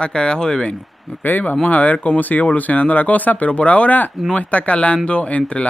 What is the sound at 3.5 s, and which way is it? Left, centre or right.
Speech, left.